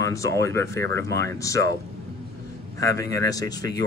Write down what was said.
always been a favorite of mine, so having an S.H.